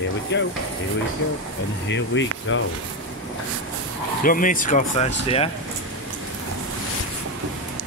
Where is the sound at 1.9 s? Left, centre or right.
Left.